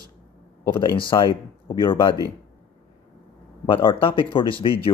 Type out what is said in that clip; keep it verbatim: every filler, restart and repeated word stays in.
of the inside of your body. But our topic for this video